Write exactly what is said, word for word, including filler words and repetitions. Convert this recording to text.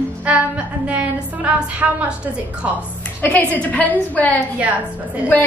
Um, and then someone asked, how much does it cost? Okay, so it depends where Yeah, I was about to say where.